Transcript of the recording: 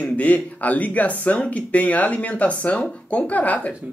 Entender a ligação que tem a alimentação com o caráter.